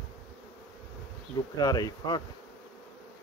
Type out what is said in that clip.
Lucrare îi fac.